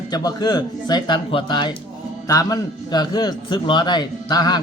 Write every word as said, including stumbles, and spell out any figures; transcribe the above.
จะบ่คือไสตันขวตาย ตามันก็คือสึกหรอได้ตาห้าง